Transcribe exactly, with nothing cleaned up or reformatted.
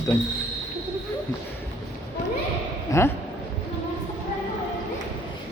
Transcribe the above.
Ding. Huh?